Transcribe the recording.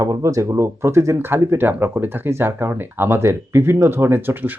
বলবো যেগুলো প্রতিদিন খালি পেটে আমরা করে থাকি, যার কারণে আমাদের বিভিন্ন ধরনের জটিল।